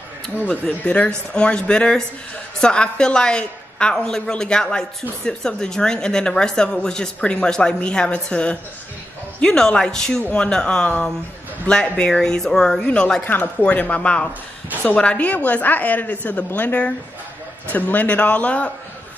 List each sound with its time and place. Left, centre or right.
0.5 s speech: centre
13.2 s a woman's voice: left